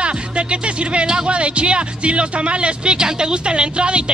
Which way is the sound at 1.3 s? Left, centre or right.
Right.